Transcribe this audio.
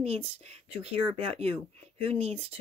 Needs to hear about you? Who needs to